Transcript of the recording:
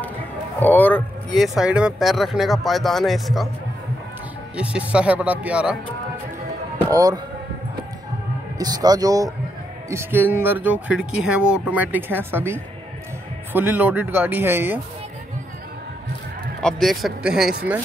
और ये साइड में पैर रखने का पायदान है इसका। ये शीशा है बड़ा प्यारा। और इसके अंदर जो खिड़की है वो ऑटोमेटिक है सभी। फुली लोडेड गाड़ी है ये, आप देख सकते हैं इसमें।